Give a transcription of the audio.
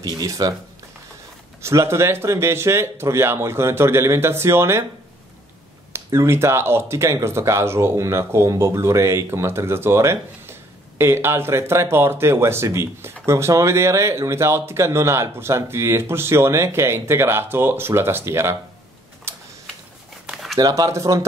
PDIF. Sul lato destro invece troviamo il connettore di alimentazione, l'unità ottica, in questo caso un combo Blu-ray con masterizzatore, e altre tre porte USB. Come possiamo vedere, l'unità ottica non ha il pulsante di espulsione che è integrato sulla tastiera. Nella parte frontale